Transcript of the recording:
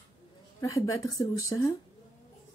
راحت بقى تغسل وشها.